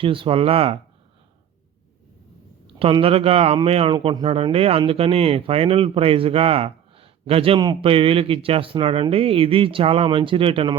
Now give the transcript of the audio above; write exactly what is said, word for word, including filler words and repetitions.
Issues వల్ల తొందరగా అమ్మేయాలనుకుంటున్నాడండి. అందుకని ఫైనల్ ప్రైజ్గా గజం ముప్పై వేలకి ఇచ్చేస్తున్నాడండి. ఇది చాలా మంచి రేట్ అన్నమాట.